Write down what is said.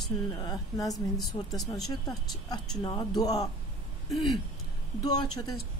اَتھ نظمہِ ہٕنٛدِس صوٗرتَس منٛز چھُ، اَتھ چھُ ناو دُعا۔ دُعا چھو تۄہہِ۔